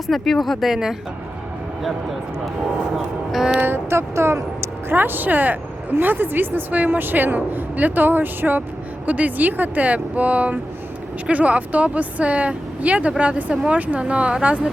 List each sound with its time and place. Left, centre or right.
0.1 s speech: centre
2.9 s speech: centre
3.6 s speech: right
4.9 s a woman's voice: right; by 14.7 s centre